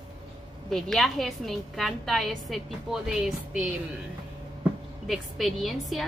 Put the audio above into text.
De viajes, me encanta ese tipo de experiencias.